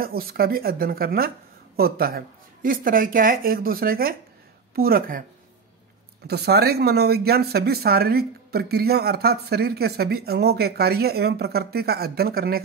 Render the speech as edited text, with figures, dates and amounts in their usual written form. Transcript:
उसका भी अध्ययन करना होता है। इस तरह क्या है, एक दूसरे के पूरक है। तो शारीरिक मनोविज्ञान सभी शारीरिक प्रक्रियाओं अर्थात शरीर के सभी अंगों के कार्य एवं प्रकृति का अध्ययन करने।